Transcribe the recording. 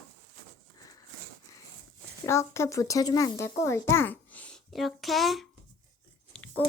이렇게 붙여주면 안 되고 일단 이렇게 꼭.